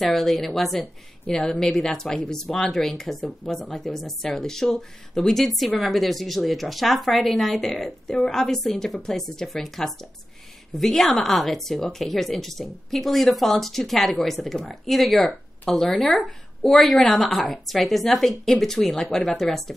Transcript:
And it wasn't, maybe that's why he was wandering, because it wasn't like there was necessarily shul. But we did see, remember, there's usually a drasha Friday night. There were obviously in different places different customs. V'yama aretzu. Okay, here's interesting. People either fall into two categories of the Gemara. Either you're a learner or you're an Ama Aretz, right? There's nothing in between. Like, what about the rest of